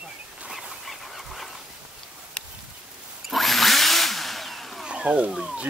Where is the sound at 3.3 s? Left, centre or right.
Centre.